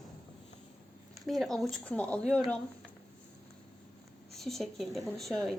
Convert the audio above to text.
Bir avuç kumu alıyorum. Şu şekilde bunu şöyle.